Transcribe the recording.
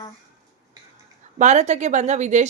ಭಾರತಕ್ಕೆ ಬಂದ ವಿದೇಶಿ.